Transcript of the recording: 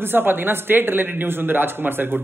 புதுசாக பார்த்தீங்கன்னா state related news வந்து ராஜ்குமார் சார்.